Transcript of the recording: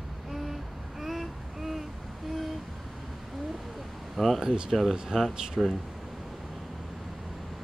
He's got his hat string.